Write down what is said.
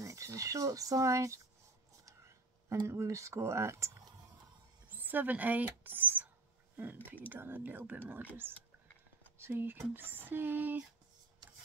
To the short side, and we will score at 7/8, and put you down a little bit more just so you can see.